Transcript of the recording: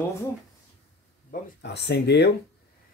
Novo. Vamos. Acendeu.